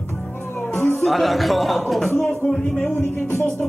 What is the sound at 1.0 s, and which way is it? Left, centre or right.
A man's voice, centre.